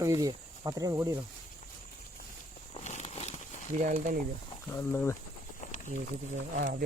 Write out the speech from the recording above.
Video 10 time ஓடிடும். Video தான் இது. சுற்றி. அப்படியே.